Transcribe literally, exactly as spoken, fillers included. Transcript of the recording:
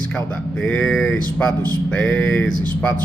Escalda-pé, spa dos pés, spa dos